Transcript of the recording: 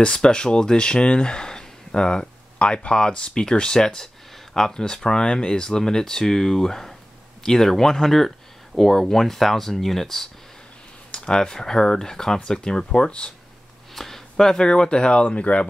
This special edition iPod speaker set Optimus Prime is limited to either 100 or 1,000 units. I've heard conflicting reports, but I figure what the hell, let me grab